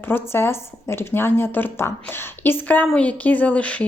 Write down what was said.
Процес рівняння торта. Із крему, який залишився,